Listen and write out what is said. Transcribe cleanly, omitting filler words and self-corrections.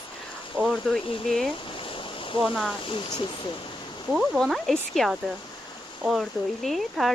Ordu ili Vona ilçesi. Bu Vona eski adı. Ordu ili.